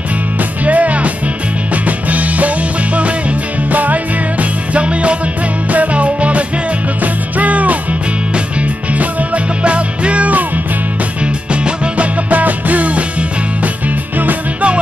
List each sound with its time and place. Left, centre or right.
0.7 s music: right
8.9 s music: right
11.6 s music: right
12.3 s music: right